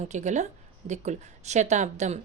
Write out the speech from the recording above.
సంఖ్య గల దిక్కులు. శతాబ్దం.